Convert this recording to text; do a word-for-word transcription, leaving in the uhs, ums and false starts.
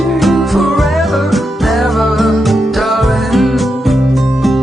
Forever, never, darling.